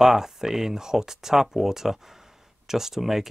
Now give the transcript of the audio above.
bath in hot tap water just to make